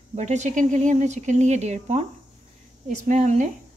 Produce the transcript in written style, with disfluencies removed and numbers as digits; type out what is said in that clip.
Butter chicken के लिए हमने चिकन ली है 1.5 पाउंड। इसमें हमने